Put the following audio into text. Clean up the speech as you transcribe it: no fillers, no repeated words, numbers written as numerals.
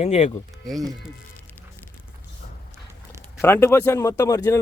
ఏం చేయకు. ఏం? ఫ్రంట్ పొజిషన్ మొత్తం ఒరిజినల్.